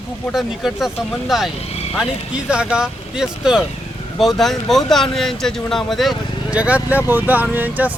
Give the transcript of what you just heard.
खूप मोठा निकटचा संबंध आहे आणि ती जागा, ते स्थळ बौद्ध अनुयायांच्या जीवनामध्ये, जगातल्या बौद्ध अनुयायांच्या.